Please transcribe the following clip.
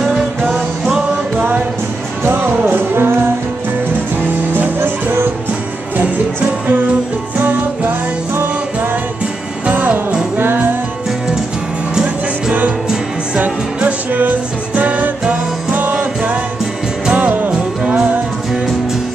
Stand up, alright, alright. Let us go, get into groove, it's alright, alright, alright. Let us go, second your shoes, so stand up, alright, alright.